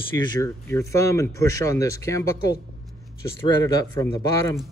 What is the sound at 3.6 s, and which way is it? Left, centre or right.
Speech, centre.